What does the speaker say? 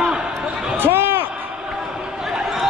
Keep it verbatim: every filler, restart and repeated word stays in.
Talk!